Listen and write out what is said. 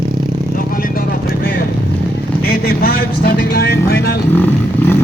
Local Enduro prepare. 85 starting line final.